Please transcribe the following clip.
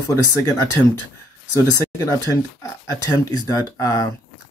For the second attempt. So the second attempt is that.